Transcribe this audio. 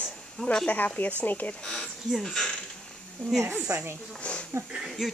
Not the happiest naked. Yes. Isn't that funny? You're